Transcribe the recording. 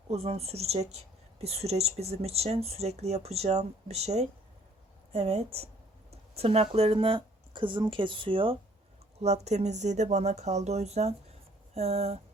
Uzun sürecek bir süreç bizim için. Sürekli yapacağım bir şey. Evet. Tırnaklarını kızım kesiyor. Kulak temizliği de bana kaldı. O yüzden.